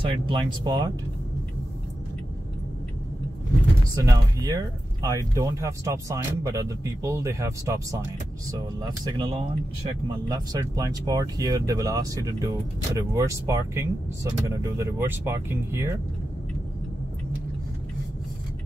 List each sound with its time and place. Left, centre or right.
0.1 s speech: right
3.9 s speech: centre